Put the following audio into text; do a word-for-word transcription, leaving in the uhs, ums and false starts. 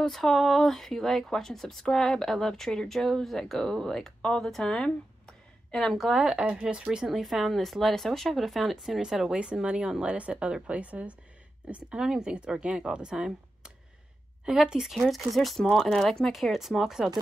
Haul. If you like, watch and subscribe. I love Trader Joe's. I go like all the time. And I'm glad I've just recently found this lettuce. I wish I would have found it sooner instead of wasting money on lettuce at other places. I don't even think it's organic all the time. I got these carrots because they're small, and I like my carrots small because I'll dip